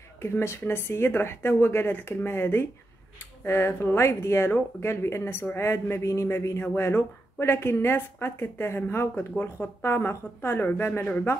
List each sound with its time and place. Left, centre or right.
0.2 s speech: left